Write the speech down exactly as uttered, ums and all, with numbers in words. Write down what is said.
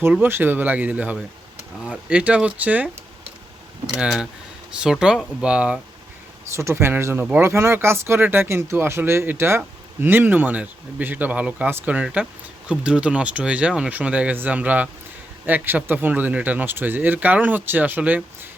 খুলবো সেভাবে লাগিয়ে দিলে হবে। আর এটা হচ্ছে ছোট বা ছোটো ফ্যানের জন্য। বড় ফ্যানের কাজ করে এটা, কিন্তু আসলে এটা নিম্নমানের, বেশি একটা ভালো কাজ করে না, এটা খুব দ্রুত নষ্ট হয়ে যায়। অনেক সময় দেখা গেছে যে আমরা এক সপ্তাহ পনেরো দিন এটা নষ্ট হয়ে যায়। এর কারণ হচ্ছে আসলে।